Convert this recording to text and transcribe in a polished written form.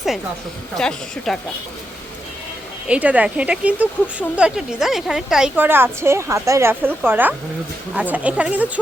400 টাকা। এইটা দেখেন, এটা কিন্তু খুব সুন্দর একটা ডিজাইন, এখানে টাই করা আছে, হাতায় র্যাফেল করা। আচ্ছা, এখানে কিন্তু।